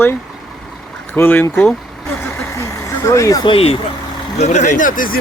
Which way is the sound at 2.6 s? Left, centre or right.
Left.